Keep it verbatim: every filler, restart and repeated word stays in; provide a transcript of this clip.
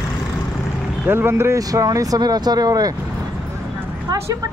ಎಲ್ಲಿ ಬಂದ್ರಿ ಶ್ರಾವಣಿ ಸಮೀರ್ ಆಚಾರ್ಯ ಅವರೇ?